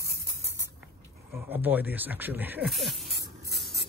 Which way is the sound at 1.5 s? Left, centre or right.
Centre.